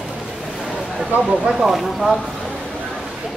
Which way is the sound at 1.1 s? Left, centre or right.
Right.